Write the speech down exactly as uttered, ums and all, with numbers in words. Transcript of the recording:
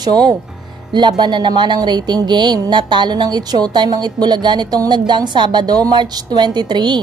Show. Laban na naman ang rating game. Natalo ng It's Showtime ang Eat Bulaga nitong nagdaang Sabado, March twenty-three.